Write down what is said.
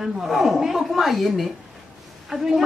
N ko kuma yen ne.